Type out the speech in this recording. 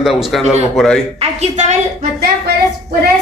Anda buscando algo por ahí. Aquí estaba el Mateo, ¿puedes?